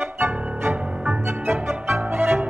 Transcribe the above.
(no speech)